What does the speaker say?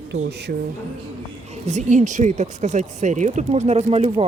То, що з іншої, так сказати, серії. Тут можна розмалювати.